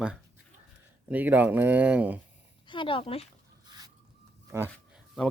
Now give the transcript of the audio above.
มา อันนี้อีกดอกหนึ่ง ห้าดอกไหม อ่ะ เรามา